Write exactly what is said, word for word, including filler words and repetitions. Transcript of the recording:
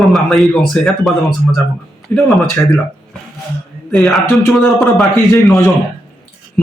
না, আমরা এই লঞ্চে, এত বাজে লঞ্চে আমরা যাবো না, এটা আমরা ছেড়ে দিলাম। তো এই আটজন চলে যাওয়ার পরে বাকি যে নয়জন।